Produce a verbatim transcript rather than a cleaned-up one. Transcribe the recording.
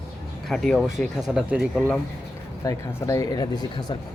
খাটিয়ে অবশ্যই খাঁচাটা তৈরি করলাম। তাই খাঁচাটা এটা দিয়েছি খাঁচার।